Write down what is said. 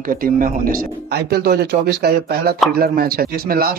के टीम में होने से। आईपीएल 2024 का ये पहला थ्रिलर मैच है जिसमें लास्ट।